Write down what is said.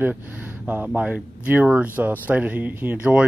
My viewers stated he enjoys.